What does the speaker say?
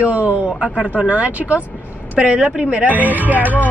Acartonada, chicos, pero es la primera vez que hago.